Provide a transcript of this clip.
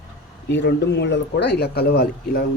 ఈ రెండు మూలలు కూడా ఇలా కలవాలి. ఇలా.